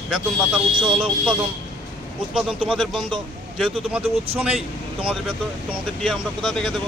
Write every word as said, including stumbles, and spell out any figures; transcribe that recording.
বেতন ভাতার উৎস হলো উৎপাদন, উৎপাদন তোমাদের বন্ধ, যেহেতু তোমাদের উৎস নেই, তোমাদের বেতন, তোমাদের দিয়ে আমরা কোথা থেকে দেবো?